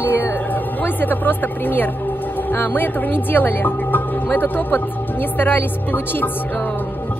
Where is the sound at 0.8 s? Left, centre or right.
Left.